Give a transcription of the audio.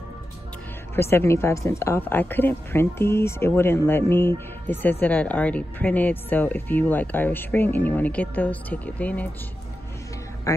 For 75 cents off. I couldn't print these. It wouldn't let me. It says that I'd already printed. So if you like Irish Spring and you want to get those, take advantage.